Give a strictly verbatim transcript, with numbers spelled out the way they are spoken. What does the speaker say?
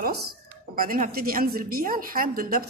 خلاص، وبعدين هبتدي انزل بيها لحد ال depth.